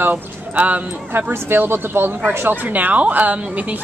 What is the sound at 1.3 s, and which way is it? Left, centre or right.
A woman's voice, right.